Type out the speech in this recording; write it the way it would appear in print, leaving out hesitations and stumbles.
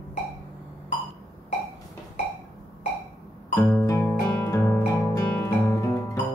(no speech)